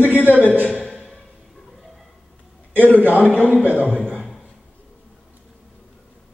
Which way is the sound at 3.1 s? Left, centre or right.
Right.